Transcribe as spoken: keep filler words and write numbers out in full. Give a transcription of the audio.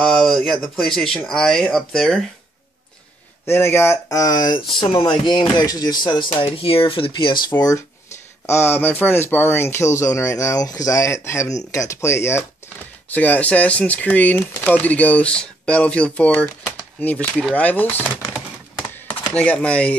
Uh, got the PlayStation Eye up there. Then I got uh, some of my games I actually just set aside here for the P S four. Uh, my friend is borrowing Killzone right now because I haven't got to play it yet. So I got Assassin's Creed, Call of Duty Ghosts, Battlefield four, Need for Speed Rivals. And I got my